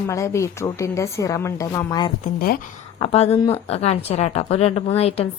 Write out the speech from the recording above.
നമ്മൾ ബീട്രൂട്ടിന്റെ സിറമുണ്ട് മമാഎർത്തിന്റെ. അപ്പോൾ അതൊന്ന് കാണിച്ചു തരാം കേട്ടോ. അപ്പോൾ 2-3 ഐറ്റംസ്.